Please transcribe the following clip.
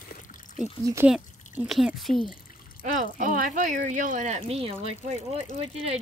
You can't see. Oh, I thought you were yelling at me. I'm like, wait, what did I